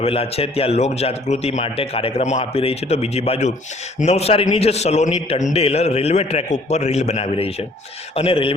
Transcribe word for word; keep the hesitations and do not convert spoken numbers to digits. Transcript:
આવેલા છે ત્યાં લોકજાગૃતિ માટે કાર્યક્રમો આપી રહી છે, તો બીજી બાજુ નવસારીની જ સલોની ટંડેલ રેલવે ટ્રેક ઉપર રીલ બનાવી રહી છે અને રેલવે.